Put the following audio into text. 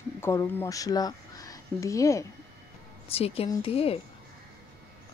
গরম মশলা দিয়ে চিকেন দিয়ে।